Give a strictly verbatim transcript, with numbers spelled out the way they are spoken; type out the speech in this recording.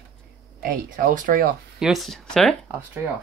Eight. So I was three off. You're sorry? I was three off.